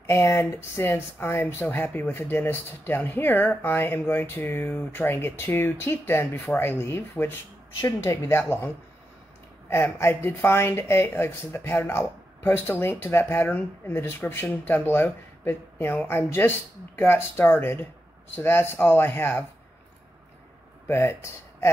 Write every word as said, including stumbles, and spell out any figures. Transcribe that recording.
And since I'm so happy with the dentist down here, I am going to try and get two teeth done before I leave, which shouldn't take me that long. Um, I did find a, like I said, the pattern. I'll post a link to that pattern in the description down below. But, you know, I'm just got started, so that's all I have. But